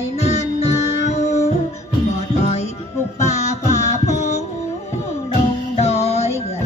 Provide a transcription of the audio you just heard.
นานหนาว บ่ถอยบุกป่าฝ่าพง ดงดอยเหงื่อ